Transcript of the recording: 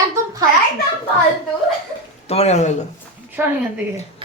একদম ফালতু। একদম ফালতু। তোমার কেমন লাগলো? সর এখান থেকে।